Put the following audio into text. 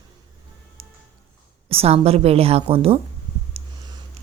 ಸಾಂಬಾರು ಬೇಳೆ ಹಾಕೊಂಡು.